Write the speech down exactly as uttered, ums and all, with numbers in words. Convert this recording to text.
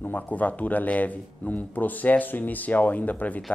Numa curvatura leve, num processo inicial ainda para evitar.